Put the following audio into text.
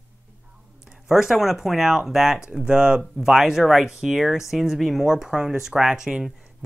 First, I want to point out that the visor right here seems to be more prone to scratching.